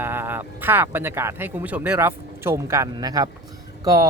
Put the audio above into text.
ภาพบรรยากาศให้คุณผู้ชมได้รับชมกันนะครับ ก็